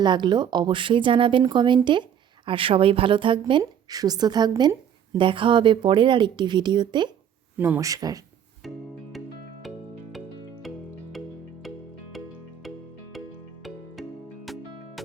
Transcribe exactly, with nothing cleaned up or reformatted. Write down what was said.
লাগলো অবশ্যই জানাবেন কমেন্টে। আর সবাই ভালো থাকবেন, সুস্থ থাকবেন। দেখা হবে পরের আরেকটি ভিডিওতে। নমস্কার।